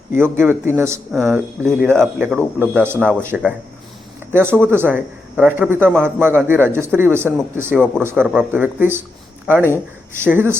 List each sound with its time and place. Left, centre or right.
0.2 s a man's voice: centre
10.2 s a man's voice: centre